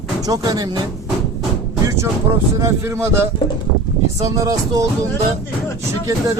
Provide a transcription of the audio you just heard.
Çok önemli. Birçok profesyonel firmada insanlar hasta olduğunda şirketler